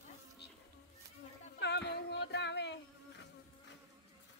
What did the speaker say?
Vamos otra vez.